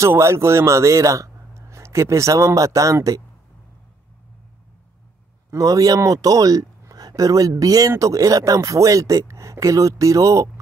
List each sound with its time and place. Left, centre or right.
0.0 s speech: right
5.5 s speech: right